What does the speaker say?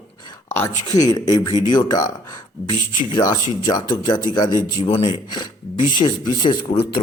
আজকের এই ভিডিওটা বৃশ্চিক রাশির জাতক জাতিকাদের জীবনে বিশেষ বিশেষ গুরুত্ব।